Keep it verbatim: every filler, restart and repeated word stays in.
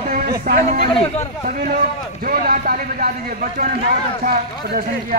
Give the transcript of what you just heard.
सभी लोग जोरदार ताली बजा दीजिए, बच्चों ने बहुत अच्छा प्रदर्शन किया।